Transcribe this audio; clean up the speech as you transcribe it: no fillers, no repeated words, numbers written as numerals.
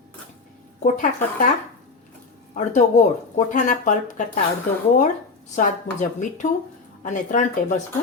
કોઠા કરતાં અડધો ગોળ, કોઠાના પલ્પ કરતાં અડધો ગોળ, સ્વાદ મુજબ મીઠું અને 3 ટેબલ સ્પૂન.